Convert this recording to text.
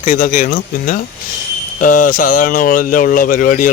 ഇതൊക്കെയാണ്. പിന്നെ സാധാരണ പോലെ ഉള്ള പരിപാടികൾ.